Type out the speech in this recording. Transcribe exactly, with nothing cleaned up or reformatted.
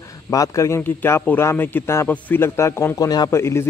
बात करेंगे कि क्या प्रोग्राम है, कितना यहाँ पर फी लगता है, कौन कौन यहाँ पर एलिजिबल।